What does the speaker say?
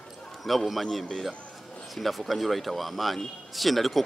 Nga bw'omanyi embeera, sinnafuuka nnyo writer w'amaanyi, si kye naliko.